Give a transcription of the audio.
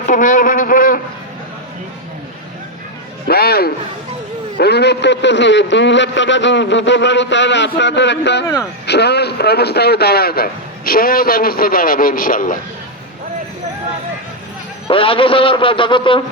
একটু মেহরবানি করে ভাই অনুরোধ করতেছি, এই 2 লাখ টাকা যদি দিতে পারি তাহলে আপনাদের একটা সহজ অবস্থায় দাঁড়ায় দেয়, সহজ অবস্থা দাঁড়াবে ইনশাল্লাহ। ওই আগে যাওয়ার পর দেখো তো।